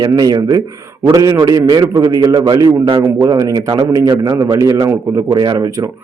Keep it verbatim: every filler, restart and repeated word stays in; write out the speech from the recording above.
எண்ணெய் வந்து உடலினுடைய மேற்பகுதிகளில் வலி உண்டாகும் போது அதை நீங்கள் தடவுனீங்க அப்படின்னா அந்த வலியெல்லாம் உங்களுக்கு வந்து குறைய ஆரம்பிச்சிடும்.